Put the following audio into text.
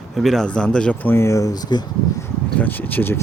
Ve birazdan da Japonya'ya özgü birkaç içecek.